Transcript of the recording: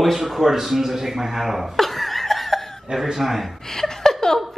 Always record as soon as I take my hat off. Every time.